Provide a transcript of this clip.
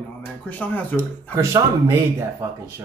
No, man, Chrisean has her. Chrisean made that fucking show.